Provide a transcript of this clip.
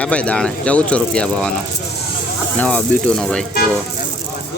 હા ભાઈ, દાણે 1400 રૂપિયા ભાવનો નવા બીટુનો ભાઈ, જુઓ.